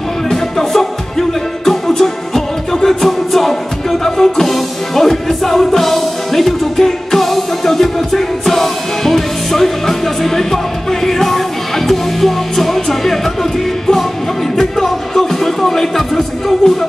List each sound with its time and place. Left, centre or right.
0.3 s music: centre